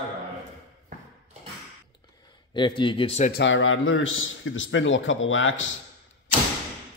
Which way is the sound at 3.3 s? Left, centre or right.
Left.